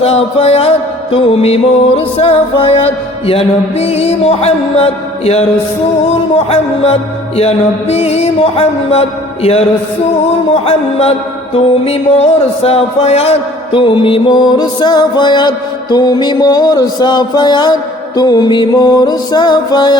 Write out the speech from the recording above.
সাফায়াত, তুমি মোর সাফায়াত। ইয়া নবী মুহাম্মদ, ইয়া রাসূল মুহাম্মদ, ইয়া নবী মুহাম্মদ, ইয়া রাসূল মুহাম্মদ, তুমি মোর সাফায়াত, তুমি মোর সাফায়াত, তুমি মোর সাফায়াত, তুমি মোর সাফায়াত।